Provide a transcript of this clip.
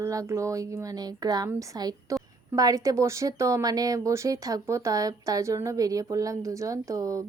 লাগলো ওই মানে গ্রাম সাইড তো বাড়িতে বসে তো মানে বসেই থাকবো, তার জন্য বেরিয়ে পড়লাম দুজন। তো।